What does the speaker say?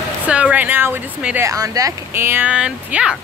So right now we just made it on deck, and yeah.